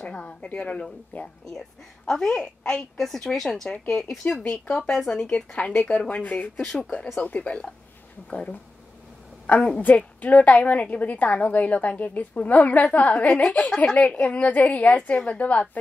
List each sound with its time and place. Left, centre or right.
0.0 s a woman's voice: left
1.1 s a woman's voice: left
2.0 s speech: centre
4.4 s speech: left
5.6 s a woman's voice: left
9.8 s a woman's voice: left